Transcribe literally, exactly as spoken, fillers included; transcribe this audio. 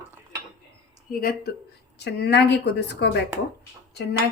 ಈಗ ಚೆನ್ನಾಗಿ ಕುದಿಸ್ಕೋಬೇಕು. ಚೆನ್ನಾಗಿ.